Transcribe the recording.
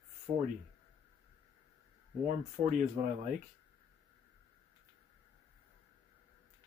40. Warm 40 is what I like.